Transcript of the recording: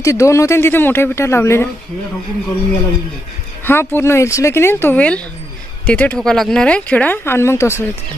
ते दोन होते ना तिथे मोठ्या पिठा लावलेल्या. खिळा ठोकून करून घ्या लागेल. हा पूर्ण येईल की नाही तो वेल तिथे ठोका लागणार आहे खिडा आणि मग तसं.